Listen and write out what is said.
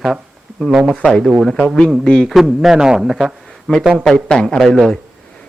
ครับลองมาใส่ดูนะครับ วิ่งดีขึ้นแน่นอนนะครับ ไม่ต้องไปแต่งอะไรเลย